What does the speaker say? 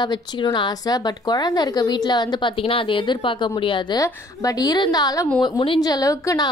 வச்சுக்கணும்னு ஆசை. பட் குழந்தை இருக்க வீட்டில் வந்து பார்த்திங்கன்னா அதை எதிர்பார்க்க முடியாது. பட் இருந்தாலும் முடிஞ்ச அளவுக்கு நான்.